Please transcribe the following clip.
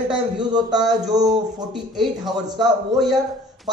Time views होता है जो 48 आवर्स का, वो यार।